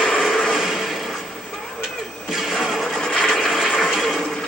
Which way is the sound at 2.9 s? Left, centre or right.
Centre.